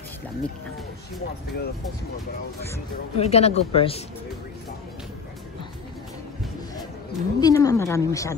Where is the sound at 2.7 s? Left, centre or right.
Centre.